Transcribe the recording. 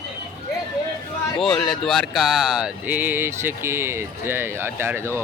બોલ દ્વારકાધીશ કે જય. અત્યારે જો.